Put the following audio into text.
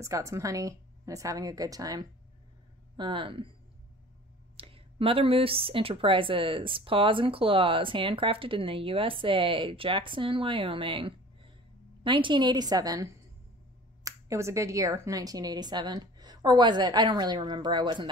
Has got some honey and is having a good time. Mother Moose Enterprises, Paws and Claws, handcrafted in the USA, Jackson, Wyoming, 1987. It was a good year, 1987. Or was it? I don't really remember. I wasn't